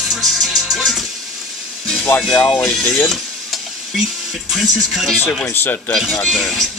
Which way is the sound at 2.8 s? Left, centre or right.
Left.